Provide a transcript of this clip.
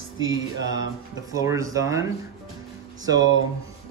The floor is done. So.